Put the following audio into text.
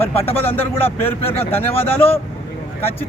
మరి పట్టభద్రులందరూ కూడా పేరు పేరున ధన్యవాదాలు. ఖచ్చితంగా.